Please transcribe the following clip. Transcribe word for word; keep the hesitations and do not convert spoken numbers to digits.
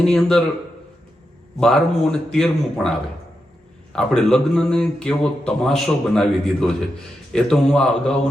એની અંદર બારમું અને તેરમું પણ આવે. આપણે લગ્નને કેવો તમાશો બનાવી દીધો છે એ તો હું આ અગાઉ.